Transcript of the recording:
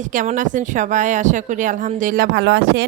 কেমন আছেন সবাই? আশা করি আলহামদুলিল্লাহ ভালো আছেন।